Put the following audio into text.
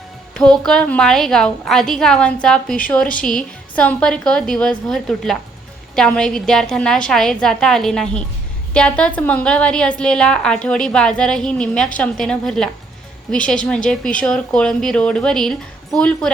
ठोकळ, माळेगाव आदी गावांचा पिशोरशी संपर्क दिवसभर तुटला. त्यामुळे विद्यार्थ्यांना शाळेत जाता आले नाही. त्यातच मंगळवारी असलेला आठवडी बाजारही निम्म्या क्षमतेनं भरला. विशेष म्हणजे पिशोर कोळंबी रोडवरील पूल.